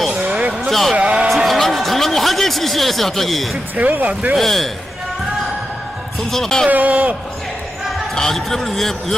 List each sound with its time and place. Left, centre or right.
0.1 s a sound: right
0.7 s a man's voice: centre
0.9 s a sound: right
1.3 s a sound: centre
3.8 s speech: right
4.4 s a man's voice: centre
6.1 s a man's voice: centre
6.7 s speech: right
8.1 s a man's voice: centre